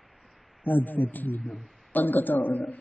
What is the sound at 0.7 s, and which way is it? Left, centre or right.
Speech, left.